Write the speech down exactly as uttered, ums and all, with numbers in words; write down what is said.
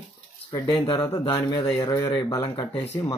Spread అయిన తర్వాత దాని మీద ఇరవై ఇరవై బలం కట్టేసి.